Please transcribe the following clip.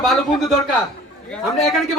ভালো বন্ধু দরকার। আমরা এখানে কি?